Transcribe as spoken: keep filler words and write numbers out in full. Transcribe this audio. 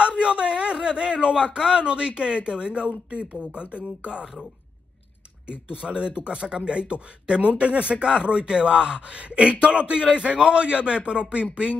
Barrio de R D, lo bacano de que, que venga un tipo a buscarte en un carro y tú sales de tu casa cambiadito, te montas en ese carro y te vas. Y todos los tigres dicen, óyeme, pero Pim Pim.